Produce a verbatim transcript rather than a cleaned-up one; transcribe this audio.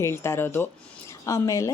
ಹೇಳ್ತಾ ಇರೋದು. ಆಮೇಲೆ.